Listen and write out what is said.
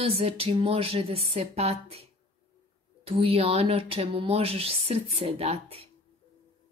Za čim može da se pati, tu je ono čemu možeš srce dati.